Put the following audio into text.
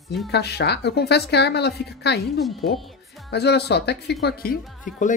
Encaixar. Eu confesso que a arma ela fica caindo um pouco, mas olha só, até que ficou aqui, ficou legal.